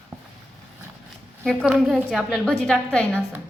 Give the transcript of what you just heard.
हे करून घ्यायचे, आपल्याला भजी टाकता येईन असं.